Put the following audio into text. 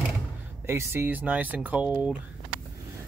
AC's nice and cold.